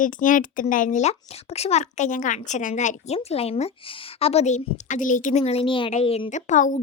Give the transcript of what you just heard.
ഞാൻ എടുത്തിട്ടുണ്ടായിരുന്നില്ല. പക്ഷെ വർക്കായി ഞാൻ കാണിച്ചു തരുന്നതായിരിക്കും സ്ലൈം. അപ്പോൾ ദേ അതിലേക്ക് നിങ്ങളിനി ആഡ് ചെയ്യുന്നത് പൗഡർ.